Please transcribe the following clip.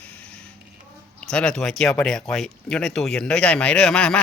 ใส่ละถ้วยแจ่วปลาแดกข่อยอยู่ในตู้เย็นเด้อยายไหมเด้อ มา มา